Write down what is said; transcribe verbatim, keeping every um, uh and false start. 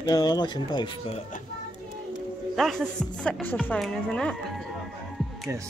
No, I like them both, but... That's a saxophone, isn't it? Yes.